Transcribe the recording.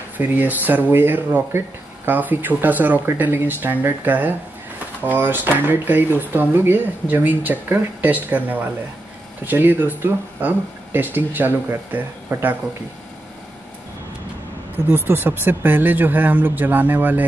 फिर ये surveyor rocket, काफ़ी छोटा सा रॉकेट है लेकिन स्टैंडर्ड का है, और स्टैंडर्ड का ही दोस्तों हम लोग ये ज़मीन चक्कर टेस्ट करने वाले हैं। तो चलिए दोस्तों अब टेस्टिंग चालू करते हैं पटाखों की। तो दोस्तों सबसे पहले जो है हम लोग जलाने वाले